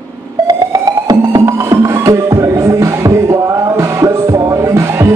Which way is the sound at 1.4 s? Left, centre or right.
Right.